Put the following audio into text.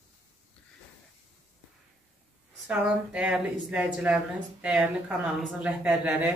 Salam dəyərli izləyicilərimiz, dəyərli kanalımızın rəhbərləri.